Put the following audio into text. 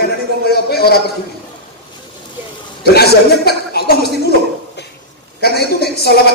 Ini wong kaya apa ora peduli. Dan azabnya kuat, Allah mesti nulung. Karena itu nek salawat.